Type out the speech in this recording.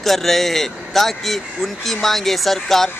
कर रहे हैं ताकि उनकी मांगे सरकार।